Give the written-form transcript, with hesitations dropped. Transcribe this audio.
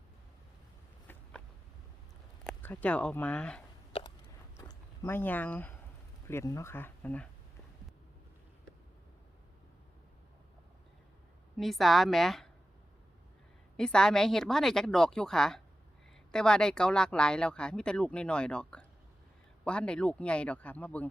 เขาเจ้าเอาหมามาย่างเล่นเนาะค่ะ นั่นนะ นิสาแหม นิสาแหม เห็ดบ่ทันได้จักดอกอยู่ค่ะ แต่ว่าได้เกาลักหลายแล้วค่ะ มีแต่ลูกน้อยๆ ดอก บ่ทันได้ลูกใหญ่ดอกค่ะ มาเบิ่ง